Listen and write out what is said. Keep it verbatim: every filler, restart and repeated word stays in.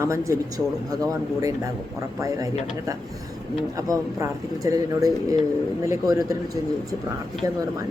നാമം ജപിച്ചോളൂ, ഭഗവാൻ കൂടെ ഉണ്ടാകും, ഉറപ്പായ കാര്യമാണ് കേട്ടോ. അപ്പം പ്രാർത്ഥിക്കും. ചിലർ എന്നോട് ഇന്നലെയൊക്കെ ഓരോരുത്തരും വിളിച്ചു, ചേച്ചി പ്രാർത്ഥിക്കാന്ന് പറഞ്ഞാൽ.